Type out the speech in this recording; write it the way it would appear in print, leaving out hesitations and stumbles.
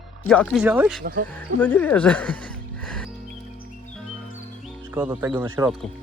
Jak widziałeś? No nie wierzę. Szkoda tego na środku.